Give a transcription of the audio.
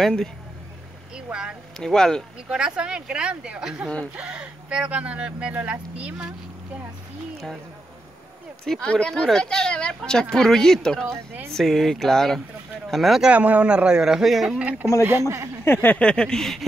Wendy. Igual. Igual. Mi corazón es grande, pero cuando me lo lastima, que es así. Ah, sí, puro, puro Aunque no se echa de ver porque chapurullito. Dentro, Sí, claro. Dentro, pero A menos que hagamos una radiografía, ¿cómo le llaman?